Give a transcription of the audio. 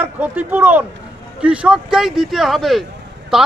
ক্ষতিপূরণ কৃষককেই দিতে হবে।